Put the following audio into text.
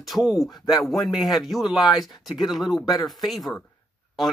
Tool that one may have utilized to get a little better favor on